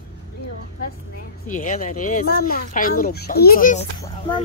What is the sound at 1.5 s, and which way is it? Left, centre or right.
A child's voice, left.